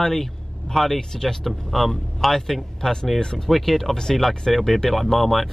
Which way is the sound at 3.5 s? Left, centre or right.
Centre.